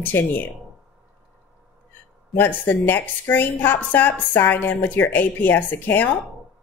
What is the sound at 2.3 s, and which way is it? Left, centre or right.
A woman's voice, left.